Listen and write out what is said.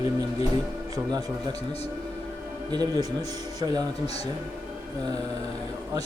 Miyim diye bir sorular soracaksınız. Gelebiliyorsunuz. Şöyle anlatayım size.